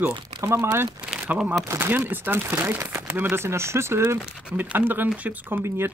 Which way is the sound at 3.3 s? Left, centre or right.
Right.